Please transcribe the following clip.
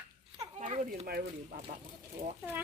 മഴ പൊടിയും, മഴ പൊടിയും. ബാ, ബാ, പോവാ.